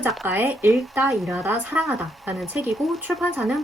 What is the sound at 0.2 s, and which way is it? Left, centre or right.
Speech, right.